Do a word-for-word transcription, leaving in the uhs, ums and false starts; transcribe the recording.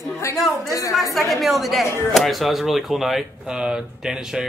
No, this is my second meal of the day. All right, so that was a really cool night. Uh, Dan and Shay.